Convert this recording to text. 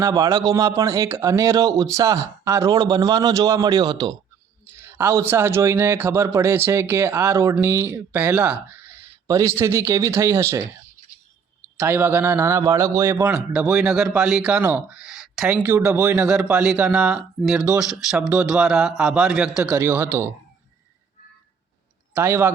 બાળકોમાં પણ એક અનેરો ઉત્સાહ આ રોડ બનવાનો જોવા મળ્યો હતો. આ ઉત્સાહ જોઈને ખબર પડે છે કે આ રોડની પહેલાં પરિસ્થિતિ કેવી થઈ હશે. તાઈવાગાના નાના બાળકોએ પણ ડભોઈ નગરપાલિકાનો thank you, Dabhoi નગરપાલિકાના નિર્દોષ શબ્દો દ્વારા આભાર વ્યક્ત કર્યો હતો. તાઈવાગા.